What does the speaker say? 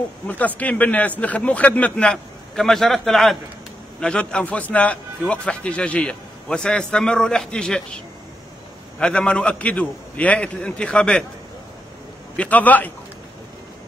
ملتصقين بالناس، نخدموا خدمتنا كما جرت العادة. نجد أنفسنا في وقفة احتجاجية وسيستمر الاحتجاج. هذا ما نؤكده لهيئة الانتخابات بقضائكم.